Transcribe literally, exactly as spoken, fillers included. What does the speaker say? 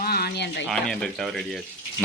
Onion rice. Onion raita ready ஆச்சு.